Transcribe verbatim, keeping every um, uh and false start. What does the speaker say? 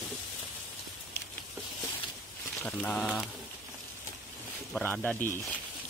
Karena berada di.